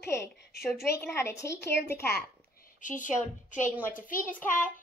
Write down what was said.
Pig showed Draygan how to take care of the cat. She showed Draygan what to feed his cat.